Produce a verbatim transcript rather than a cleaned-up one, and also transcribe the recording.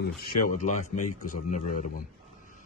Sheltered life, me, because I've never heard of one.